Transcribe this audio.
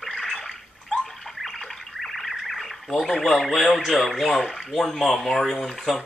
Well, warned Mario and